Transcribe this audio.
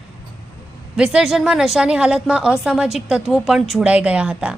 વિસર્જનમાં નશાની હાલતમાં અસામાજિક તત્વો પણ જોડાઈ ગયા હતા.